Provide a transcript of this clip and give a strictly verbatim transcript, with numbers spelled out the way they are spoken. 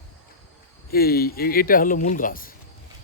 এই এটা হলো মূল গাছ।